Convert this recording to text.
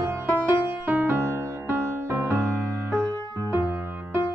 (no speech)